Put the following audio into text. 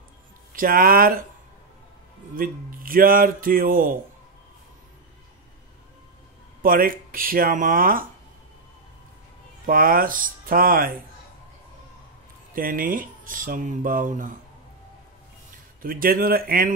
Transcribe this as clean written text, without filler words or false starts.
ચાર વિદ્યાર્થીઓ પરીક્ષામાં પાસ થાય તેની સંભાવના. તો વિદ્યાર્થી મિત્રો, એન.